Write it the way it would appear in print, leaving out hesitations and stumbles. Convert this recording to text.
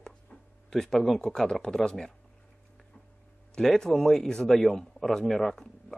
то есть подгонку кадра под размер. Для этого мы и задаем размер.